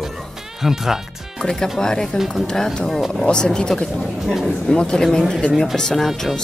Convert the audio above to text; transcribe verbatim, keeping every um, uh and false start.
Entr'acte. Con le capoaree che ho incontrato ho sentito che molti elementi del mio personaggio.